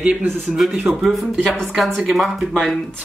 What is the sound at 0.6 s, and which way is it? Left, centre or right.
Speech, centre.